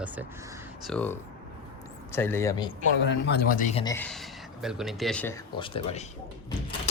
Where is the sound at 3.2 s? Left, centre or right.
Left.